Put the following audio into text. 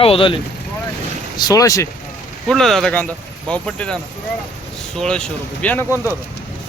काय भाव झाले? 1600. कुठला दादा कांदा? भावपट्टी द्या ना. 1600 रुपये. बियाणं कोणतं होतं?